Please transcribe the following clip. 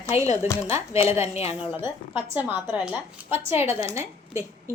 കയ്യിലൊതുങ്ങുന്ന വില തന്നെയാണുള്ളത്. പച്ച മാത്രമല്ല, പച്ചയുടെ തന്നെ ദേ.